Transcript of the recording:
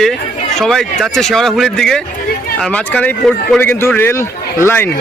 সবাই যাচ্ছে শেওড়াফুলির দিকে, আর মাঝখানেই পড়বে কিন্তু রেল লাইন।